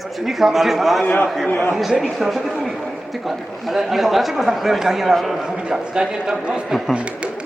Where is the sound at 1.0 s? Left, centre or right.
Left.